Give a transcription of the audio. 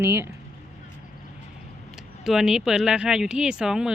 ตัวนี้เปิดราคาอยู่ที่